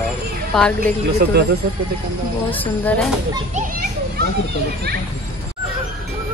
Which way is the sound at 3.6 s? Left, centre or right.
Right.